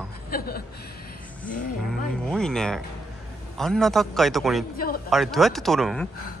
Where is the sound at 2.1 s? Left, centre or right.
Centre.